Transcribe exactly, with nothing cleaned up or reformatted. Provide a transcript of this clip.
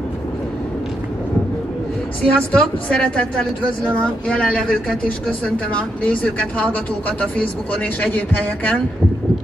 Sziasztok! Szeretettel üdvözlöm a jelenlevőket és köszöntöm a nézőket, hallgatókat a Facebookon és egyéb helyeken.